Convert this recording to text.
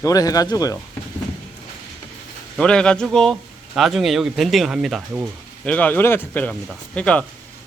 요래 해가지고요. 요래 해가지고 나중에 여기 bending을 합니다. 요래가 택배를 갑니다. 그러니까.